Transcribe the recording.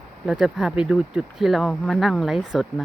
เราจะพาไปดูจุดที่เรามานั่งไลฟ์สดนะ